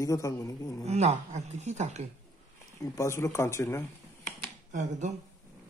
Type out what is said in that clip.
এদিকেও থাকবে নাকি? না, একদিকেই থাকে। এই পাশগুলো কাঁচের না? একদম।